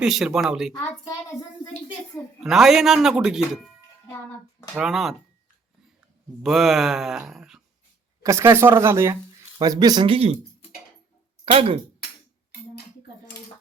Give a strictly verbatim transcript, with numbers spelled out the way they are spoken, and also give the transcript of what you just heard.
Special बनवलंय? आज काय नाही, झणझणीत बेसन. आणि आई आणि अण्णा कुठे गेलं? रानात. रानात. बर, कस काय स्वरा झालं या? बस बेसन घे की. काय ग? तिखट.